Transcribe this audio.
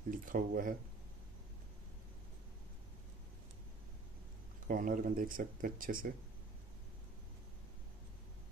लिखा हुआ है। कॉर्नर में देख सकते हैं अच्छे से।